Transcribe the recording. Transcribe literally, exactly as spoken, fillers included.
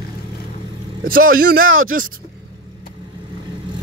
It's all you now, just...